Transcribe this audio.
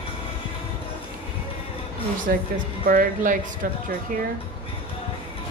There's like this bird-like structure here.